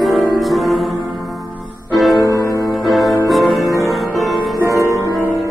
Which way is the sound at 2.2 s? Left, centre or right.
Left.